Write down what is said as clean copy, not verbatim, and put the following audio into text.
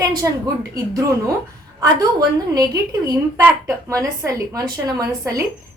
Intention good ಇದ್ರೂ ಅದು ಒಂದು ನೆಗೆಟಿವ್ ಇಂಪ್ಯಾಕ್ಟ್ ಮನಸ್ಸಲ್ಲಿ, ಮನುಷ್ಯನ ಮನಸ್ಸಲ್ಲಿ.